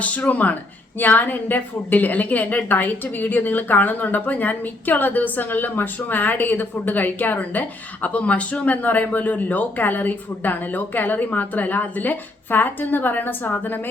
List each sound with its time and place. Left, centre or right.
0.0 s a woman's voice: left